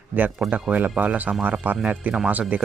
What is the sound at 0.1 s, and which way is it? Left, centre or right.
Speech, right.